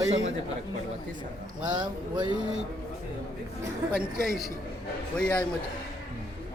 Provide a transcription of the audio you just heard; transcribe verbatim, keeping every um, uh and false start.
कशामध्ये फरक पडला ते सांगा. मा वय पंच्याऐंशी वय आहे माझी.